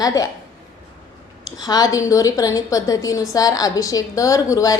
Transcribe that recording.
हा दिंडोरी प्रणित पद्धतीनुसार अभिषेक दर गुरुवारी.